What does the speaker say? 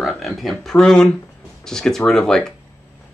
Run npm prune, just gets rid of like